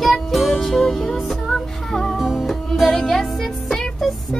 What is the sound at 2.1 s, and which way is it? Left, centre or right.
Music, centre.